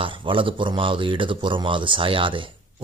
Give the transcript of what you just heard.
வலது புறமாவது இடது புறமாவது சாயாதே.